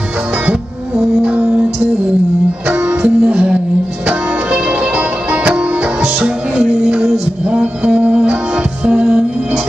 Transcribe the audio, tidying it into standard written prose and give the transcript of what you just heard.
Into the night. She is hard to find.